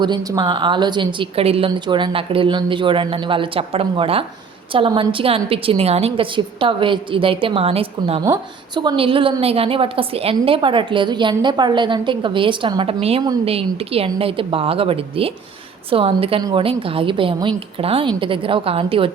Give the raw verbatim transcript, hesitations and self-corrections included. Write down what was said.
గురించి మా ఆలోచించి ఇక్కడ ఇల్లు ఉంది చూడండి, అక్కడ ఇల్లు ఉంది చూడండి అని వాళ్ళు చెప్పడం కూడా చాలా మంచిగా అనిపించింది. కానీ ఇంకా షిఫ్ట్ అవ్వే ఇదైతే మానేసుకున్నాము. సో కొన్ని ఇల్లులు ఉన్నాయి కానీ వాటికి అసలు ఎండే పడట్లేదు. ఎండే పడలేదంటే ఇంకా వేస్ట్ అనమాట. మేము ఉండే ఇంటికి ఎండ అయితే బాగా పడిద్ది. సో అందుకని కూడా ఇంకా ఆగిపోయాము. ఇంక ఇక్కడ ఇంటి దగ్గర ఒక ఆంటీ.